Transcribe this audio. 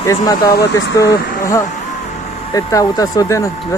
यसमा त अब त्यस्तो यताउता सोध्दैन।